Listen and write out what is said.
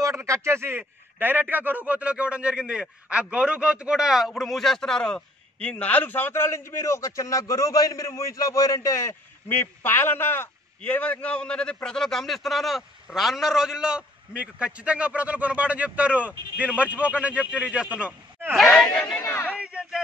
వాటర్ని కట్ చేసి డైరెక్ట్ గా గరువు గోతులోకి ఇవ్వడం జరిగింది. ఆ గరువు గోతు కూడా ఇప్పుడు మూసేస్తున్నారు. ఈ 4 సంవత్సరాల నుంచి మీరు ఒక చిన్న గరువు గోయిని మీరు మూయించలేకపోయారంటే మీ పాలన ఏ విధంగా ఉందనేది ప్రజలు గమనిస్తున్నాను. రానున్న రోజుల్లో మీకు ఖచ్చితంగా ప్రజలు గుణపాఠం చెప్తారు. దీన్ని మర్చిపోకండి అని చెప్పి తెలియజేస్తున్నాం.